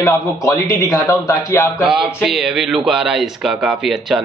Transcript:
मैं आपको क्वालिटी दिखाता हूँ ताकि आपका काफी हैवी लुक आ रहा है इसका, काफी अच्छा।